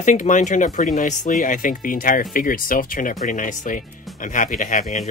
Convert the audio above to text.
I think mine turned out pretty nicely. I think the entire figure itself turned out pretty nicely. I'm happy to have